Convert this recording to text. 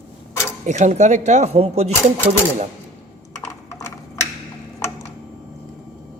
এখানকার একটা home position খুঁজে নিলাম।